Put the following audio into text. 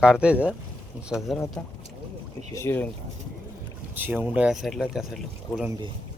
काढताय जर सदर आता पिशवी शेवंडा या साईडला, त्या साईडला कोलंबी.